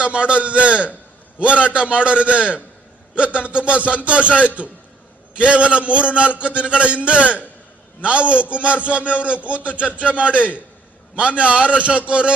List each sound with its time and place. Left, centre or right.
0.0 s music: right
4.3 s a man's voice: left
5.4 s music: right
9.8 s speech: left
10.1 s music: right
10.3 s a man's voice: left
11.1 s a man's voice: right